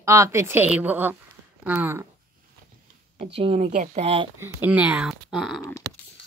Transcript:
Off the table. I'm gonna get that now.